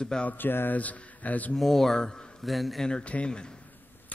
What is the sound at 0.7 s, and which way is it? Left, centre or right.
Speech, left.